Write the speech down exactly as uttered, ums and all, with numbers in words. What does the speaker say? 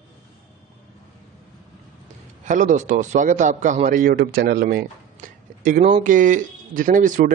Hello दोस्तों, स्वागत है आपका हमारे यूट्यूब चैनल में। इग्नू के जितने भी स्टूडेंट।